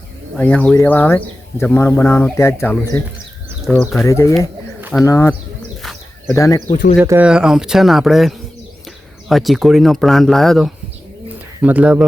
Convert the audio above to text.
અહીંયા હોઈ રહેવા આવે, જમવાનું બનાવવાનું ત્યાં જ ચાલુ છે. તો ઘરે જઈએ અને બધાને પૂછવું છે કે આમ છે ને આપણે આ ચીકોડીનો પ્લાન્ટ લાવ્યો હતો, મતલબ.